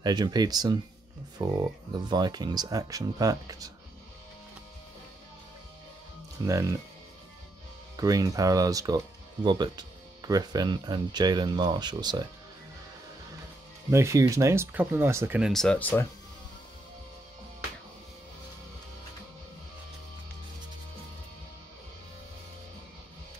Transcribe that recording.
Adrian Peterson for the Vikings Action Packed. And then green parallel's got Robert Griffin and Jalen Marshall. So no huge names, but a couple of nice looking inserts though.